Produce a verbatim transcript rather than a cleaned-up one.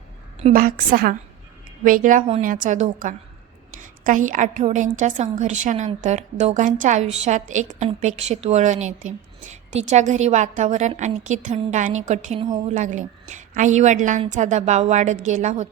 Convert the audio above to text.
भाग सहा. वेगळा होण्याचा धोका. काही आठवड्यांच्या संघर्षानंतर दोघांच्या आयुष्यात एक अनपेक्षित वळण येते. तिच्या घरी वातावरण आणखी थंड आणि कठीण होऊ लागले. आई-वडिलांचा दबाव वाढत गेला होता.